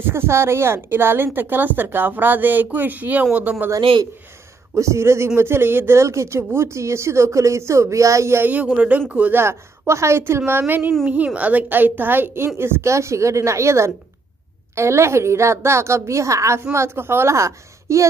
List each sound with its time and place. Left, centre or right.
0.0 s a woman's voice: right
4.7 s speech: right
8.5 s a woman's voice: right
9.4 s a woman's voice: right